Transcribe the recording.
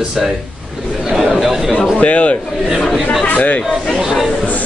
To say. Taylor. Hey.